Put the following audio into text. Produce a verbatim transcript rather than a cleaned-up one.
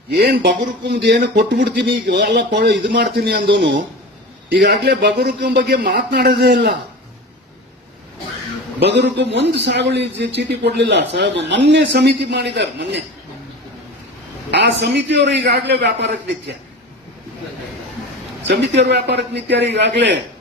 ಏನ್ ಬಗರುಕುಮ್ದು ಏನು ಕೊಟ್ಬಿಡ್ತೀನಿ ಈಗ ಎಲ್ಲ ಕೊ- ಇದು ಮಾಡ್ತೀನಿ ಅಂದೋನು ಈಗಾಗ್ಲೇ ಬಗರುಕುಂ ಬಗ್ಗೆ ಮಾತನಾಡೋದೇ ಇಲ್ಲ. ಬಗರುಕುಂ ಒಂದು ಸಾಗುವಳಿ ಚೀಟಿ ಕೊಡ್ಲಿಲ್ಲ. ಸ- ಮೊನ್ನೆ ಸಮಿತಿ ಮಾಡಿದ್ದಾರೆ ಮೊನ್ನೆ. ಆ ಸಮಿತಿಯವರು ಈಗಾಗಲೇ ವ್ಯಾಪಾರಕ್ಕೆ ನಿತ್ಯ, ಸಮಿತಿಯವರು ವ್ಯಾಪಾರಕ್ಕೆ ನಿತ್ಯ ಈಗಾಗಲೇ.